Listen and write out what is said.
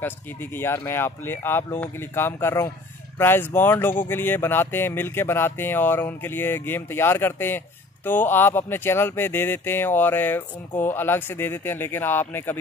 Request की थी कि यार मैं आप लोगों के लिए काम कर रहा हूँ, प्राइस बॉन्ड लोगों के लिए बनाते हैं, मिल के बनाते हैं और उनके लिए गेम तैयार करते हैं, तो आप अपने चैनल पे दे देते हैं और उनको अलग से दे देते हैं, लेकिन आपने कभी।